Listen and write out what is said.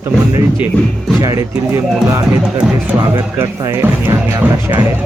तर मंडळीचे शाळेतील जे मुलं आहेत तर ते स्वागत करत आहे आणि आम्ही आता शाळेत.